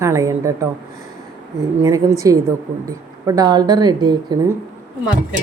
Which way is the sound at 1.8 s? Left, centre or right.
Centre.